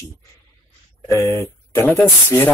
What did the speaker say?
Tenhle ten svěrač.